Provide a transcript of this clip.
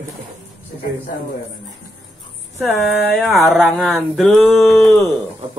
Saya arang ngandel.